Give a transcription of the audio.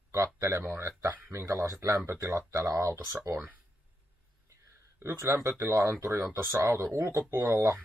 Kattelemaan, että minkälaiset lämpötilat täällä autossa on. Yksi lämpötila-anturi on tuossa auton ulkopuolella.